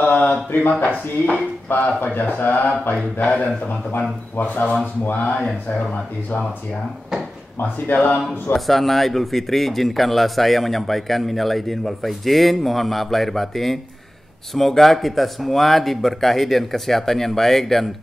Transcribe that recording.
Terima kasih Pak Fajasa, Pak Yuda, dan teman-teman wartawan semua yang saya hormati. Selamat siang. Masih dalam suasana Idul Fitri, izinkanlah saya menyampaikan minal aidin wal faizin, mohon maaf lahir batin. Semoga kita semua diberkahi dan kesehatan yang baik dan